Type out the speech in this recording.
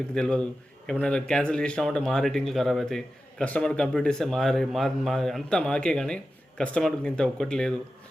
మీకు తెలియదు. ఏమన్నా క్యాన్సిల్ చేసినామంటే మా రేటింగ్లు ఖరాబ్ అవుతాయి. కస్టమర్ కంప్లీట్ చేస్తే మా మా మా అంతా మాకే, కానీ కస్టమర్కి ఇంత ఒక్కటి లేదు.